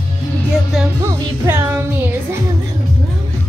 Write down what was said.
Get the movie premieres and a little.